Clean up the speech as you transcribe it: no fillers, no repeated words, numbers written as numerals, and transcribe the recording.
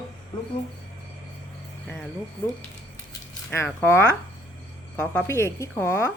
ลุกลุก ลุกลุก ขอพี่เอกที่ขอ